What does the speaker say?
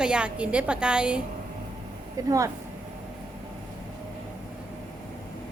ก็อยากกินเด้ปลาไก่ เป็นฮอด